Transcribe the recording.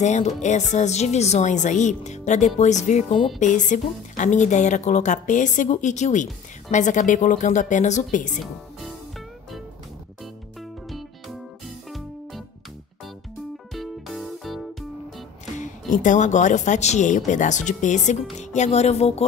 Essas divisões aí para depois vir com o pêssego. A minha ideia era colocar pêssego e kiwi, mas acabei colocando apenas o pêssego. Então agora eu fatiei o pedaço de pêssego e agora eu vou